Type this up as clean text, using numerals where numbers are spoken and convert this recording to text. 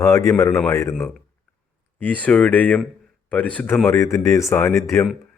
ഭാഗ്യമരണമായിരുന്നു. ഈശോയുടെയും പരിശുദ്ധ മറിയത്തിന്റെയും സാന്നിധ്യം.